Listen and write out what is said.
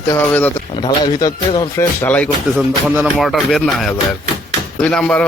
হবে যাতে ঢালাইয়ের ভিতর থেকে যখন ফ্রেশ ঢালাই করতেছেন তখন যেন মর্টার বের না হয়ে যায় আর কি। 2 নাম্বার।